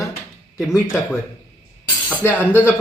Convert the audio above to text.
ते मीठ टाकूयात. आपल्या अंदाजा.